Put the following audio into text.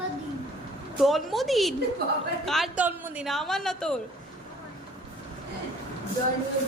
জন্মদিন? কার জন্মদিন, আমার না তোর?